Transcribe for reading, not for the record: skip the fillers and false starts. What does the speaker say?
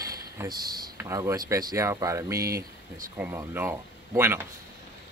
Es algo especial para mí. Es como no. Bueno.